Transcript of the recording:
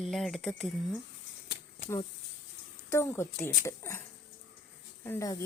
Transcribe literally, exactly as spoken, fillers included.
എല്ലാം എടുത്ത് തിന്ന് മൊത്തം കൊത്തിയിട്ട് ഉണ്ടാക്കി.